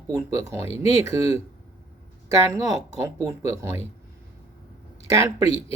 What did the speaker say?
ปูนเปลือกหอยนี่คือ การงอกของปูนเปลือกหอย การปริ